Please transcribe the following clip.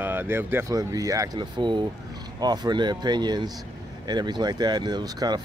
They'll definitely be acting a fool, offering their opinions and everything like that. And it was kind of